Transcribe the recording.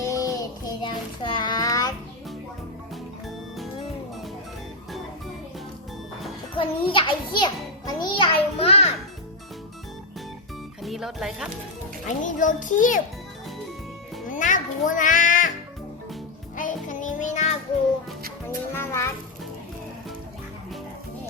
เทดันทรัค คนนี้ใหญ่เชียคนนี้ใหญ่มาก คันนี้รถอะไรครับ อันนี้รถคีบ มันน่ากลัวนะ ไอ้คันนี้ไม่น่ากลัวคันนี้น่ารัก